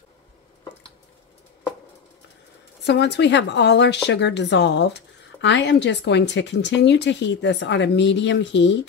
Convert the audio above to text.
So once we have all our sugar dissolved, I am just going to continue to heat this on a medium heat.